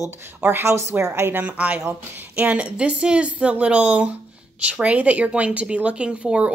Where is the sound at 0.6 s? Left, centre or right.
Right.